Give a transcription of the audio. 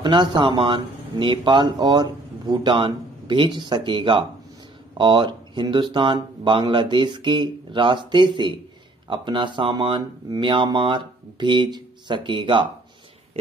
अपना सामान नेपाल और भूटान भेज सकेगा और हिंदुस्तान बांग्लादेश के रास्ते से अपना सामान म्यांमार भेज सकेगा।